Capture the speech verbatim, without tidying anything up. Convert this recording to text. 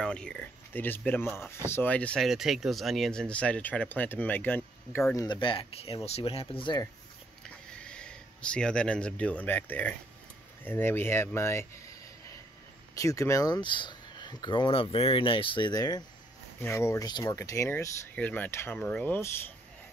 Around here. They just bit them off. So I decided to take those onions and decided to try to plant them in my gun garden in the back, and we'll see what happens there. We'll see how that ends up doing back there. And then we have my cucamelons growing up very nicely there. Now go over to some more containers. Here's my tamarillos.